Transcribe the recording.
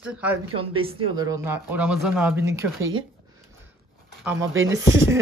Halbuki onu besliyorlar onlar. O Ramazan abinin köpeği. Ama beni.